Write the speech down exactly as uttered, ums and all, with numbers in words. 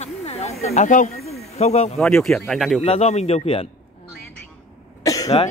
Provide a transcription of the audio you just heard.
À không, không không. Do điều khiển, anh đang điều khiển. Là do mình điều khiển. Đấy.